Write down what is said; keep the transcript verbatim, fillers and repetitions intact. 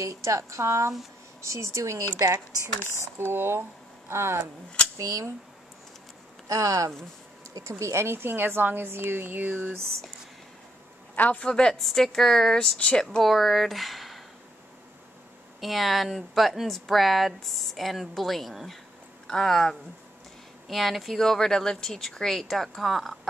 Dot com. She's doing a back to school um, theme. Um, it can be anything as long as you use alphabet stickers, chipboard, and buttons, brads, and bling. Um, and if you go over to live teach create dot com.